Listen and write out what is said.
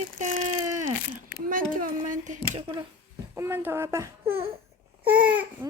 됐다. 엄마한테 이쪽으로. 조금만 더 와봐.